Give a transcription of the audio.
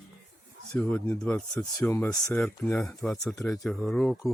Сьогодні 27 серпня 2023 року.